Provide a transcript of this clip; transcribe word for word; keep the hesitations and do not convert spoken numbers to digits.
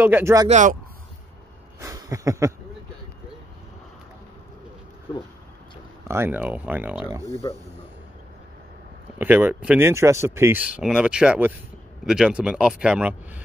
Get dragged out. Come on. I know, I know, I know. You're better than that. Okay, well, in the interest of peace, I'm gonna have a chat with the gentleman off camera.